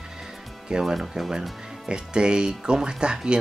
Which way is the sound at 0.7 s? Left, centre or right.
Centre.